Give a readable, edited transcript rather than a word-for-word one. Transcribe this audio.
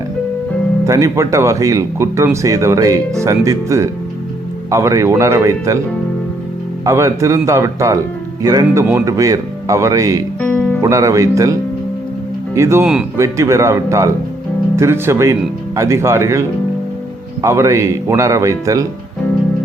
தனிப்பட்ட வகையில் குற்றம் செய்தவரை சந்தித்து அவரை உணர வைத்தல், அவர் திருந்தாவிட்டால் 2-3 பேர் அவரை உணர வைத்தல், இதுவும் வெற்றி பெறாவிட்டால் திருச்சபையின் அதிகாரிகள் அவரை உணர வைத்தல்.